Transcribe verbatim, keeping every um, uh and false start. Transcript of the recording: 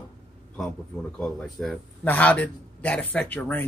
pump, if you want to call it like that. Now, how did that affect your range?